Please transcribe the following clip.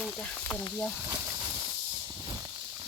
จ้ะต้นเดียว